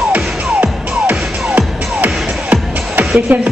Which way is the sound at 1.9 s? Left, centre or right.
Right.